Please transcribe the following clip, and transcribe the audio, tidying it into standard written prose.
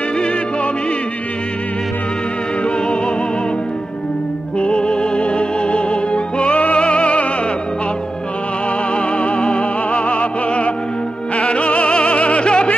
Vito mio, tutto è passato e non.